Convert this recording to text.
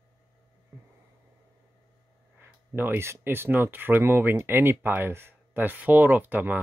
No, it's not removing any piles. There's four of them.